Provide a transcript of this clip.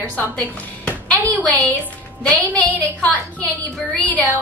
Or something. Anyways, they made a cotton candy burrito.